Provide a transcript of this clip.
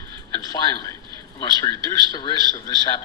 And finally, we must reduce the risk of this happening.